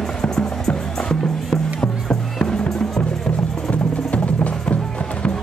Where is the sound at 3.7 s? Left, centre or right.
Left.